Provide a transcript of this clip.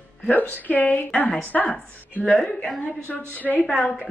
Hupsakee. En hij staat. Leuk. En dan heb je zo twee bij elkaar.